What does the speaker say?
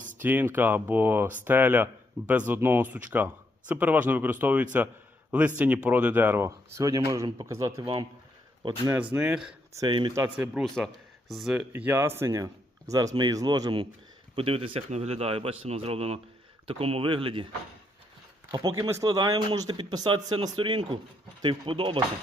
Стінка або стеля без одного сучка. Це переважно використовуються листяні породи дерева. Сьогодні можемо показати вам одне з них. Це імітація бруса з ясеня. Зараз ми її зложимо. Подивитися, як вона виглядає. Бачите, воно зроблено в такому вигляді. А поки ми складаємо, можете підписатися на сторінку та й вподобати.